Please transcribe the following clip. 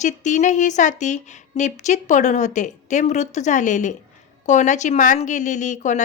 तीनही साथी निपचित पडून होते. ते मृत झालेले. कोणाची मान गेलेली, कोणाची.